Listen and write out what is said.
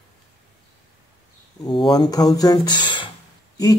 1000 each.